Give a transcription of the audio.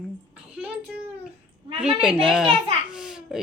విరిగిపోయిందా?